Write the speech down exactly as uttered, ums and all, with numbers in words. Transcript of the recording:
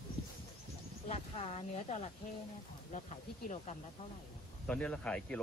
ราคาเนื้อจระเข้เนี่ยค่ะ เราขายที่กิโลกรัมละเท่าไหร่อะคะ ตอนนี้เราขายกิโล